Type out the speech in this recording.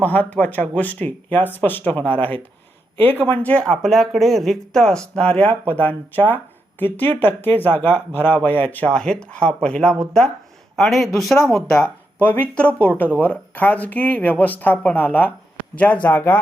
महत्त्वाच्या गोष्टी या स्पष्ट होणार आहेत. एक म्हणजे आपल्याकडे रिक्त असणाऱ्या पदांच्या किती टक्के जागा भरावयाच्या आहेत, हा पहिला मुद्दा. आणि दुसरा मुद्दा, पवित्र पोर्टलवर खाजगी व्यवस्थापनाला ज्या जागा.